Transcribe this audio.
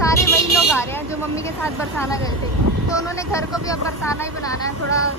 सारे वही लोग आ रहे हैं जो मम्मी के साथ बरसाना गए थे, तो उन्होंने घर को भी अब बरसाना ही बनाना है, थोड़ा।